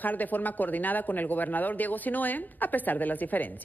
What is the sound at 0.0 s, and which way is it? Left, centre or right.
A man's voice, left.